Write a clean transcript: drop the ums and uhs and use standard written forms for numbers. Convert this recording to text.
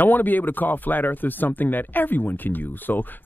I want to be able to call flat earthers something that everyone can use. So